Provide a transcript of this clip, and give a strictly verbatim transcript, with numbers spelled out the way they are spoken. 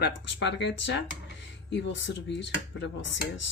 Prato com esparguete já e vou servir para vocês.